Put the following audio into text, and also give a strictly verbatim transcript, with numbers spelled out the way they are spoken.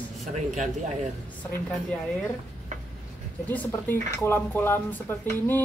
Sering ganti air. Sering ganti air. Jadi seperti kolam-kolam seperti ini.